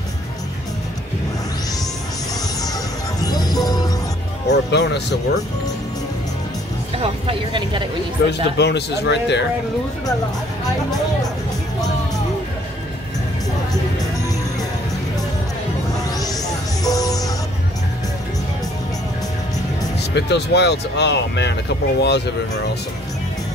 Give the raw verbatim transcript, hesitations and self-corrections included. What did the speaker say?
Or a bonus at work. Oh, I thought you were gonna get it when you said Those are the that. bonuses right there. Spit those wilds. Oh man, a couple more wilds have been awesome.